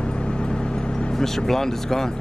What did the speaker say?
Mr. Blonde is gone.